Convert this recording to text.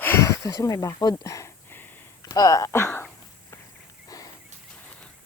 Kaso may bakod. Ah.